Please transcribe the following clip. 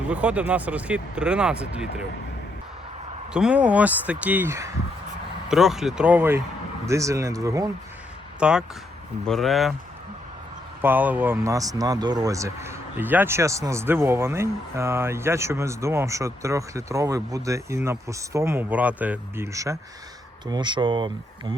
Виходить у нас розхід 13 літрів. Тому ось такий 3-літровий дизельний двигун так бере паливо в нас на дорозі. Я чесно здивований. Я чомусь думав, що 3-літровий буде і на пустому брати більше, тому що у